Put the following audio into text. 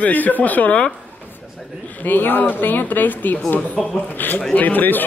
Ver se funcionar. Tenho três tipos. Tem três.